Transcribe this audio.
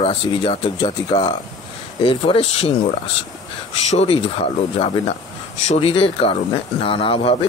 রাশির জাতক জাতিকা। এরপরে সিংহ রাশি। শরীর ভালো যাবে না, শরীরের কারণে নানাভাবে।